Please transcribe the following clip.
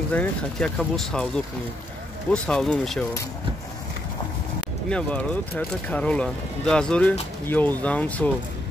Занед, хати яка бо савдо кунем, бо савдо мешава. Ина, бародар, Toyota Corolla 2011 сол.